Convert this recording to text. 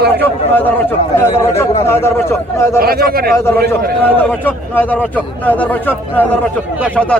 9,500, 9,500, 9,500, 9,500, 9,500, 9,500, 9,500, 9,500, 9,500, 10,000।